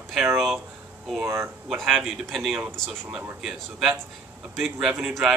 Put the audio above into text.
Apparel, or what have you, depending on what the social network is. So that's a big revenue driver.